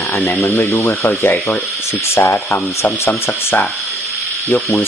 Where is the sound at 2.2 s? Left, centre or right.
Left.